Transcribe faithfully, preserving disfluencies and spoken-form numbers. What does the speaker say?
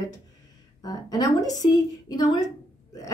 Uh, and I want to see, you know, I want to.